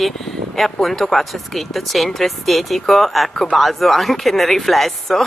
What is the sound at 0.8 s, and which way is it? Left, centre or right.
Speech, centre.